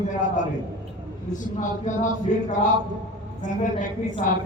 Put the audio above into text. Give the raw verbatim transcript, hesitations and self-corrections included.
देण्यात आले. कृषी खात्याला फील्ड क्राफ्ट जंगल टॅक्टिक सारखे.